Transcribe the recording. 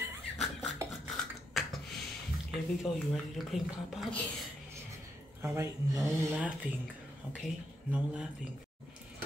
Here we go. You ready to prank Papa? All right, no laughing, okay? No laughing.